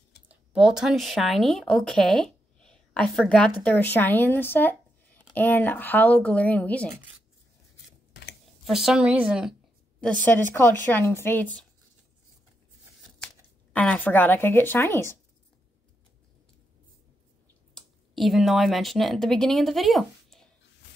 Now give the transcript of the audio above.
Boltund shiny, okay. I forgot that there was shiny in the set. And Holo Galarian Weezing. For some reason, the set is called Shining Fates. And I forgot I could get shinies. Even though I mentioned it at the beginning of the video.